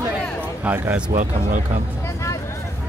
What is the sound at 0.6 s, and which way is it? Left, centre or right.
Speech, right.